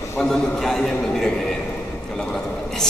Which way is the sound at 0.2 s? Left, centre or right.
Centre.